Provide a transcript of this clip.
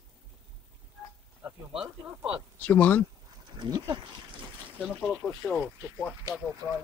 Tá filmando ou tirando foto? Filmando. Você não colocou seu suporte pra GoPro?